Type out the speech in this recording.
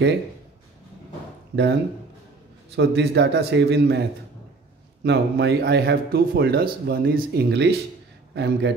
Okay, done. So this data save in math. Now I have two folders. One is English. I am getting.